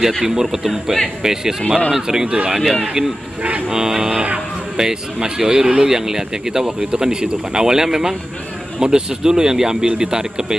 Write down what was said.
Timur ketemu PSIS Semarang kan sering tuh kan. Ya mungkin Mas Yoyo dulu yang lihatnya kita waktu itu kan di situ kan. Awalnya memang Modestus dulu yang diambil, ditarik ke